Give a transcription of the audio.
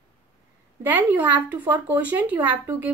Then you have to, for quotient, you have to give